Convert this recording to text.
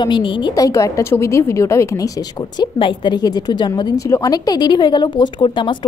আমি নিইনি, তাই কয়েকটা ছবি দিয়ে ভিডিওটাও এখানেই শেষ করছি। 22 তারিখে জেঠুর জন্মদিন ছিল, অনেকটাই দেরি হয়ে গেল পোস্ট করতে। আমার।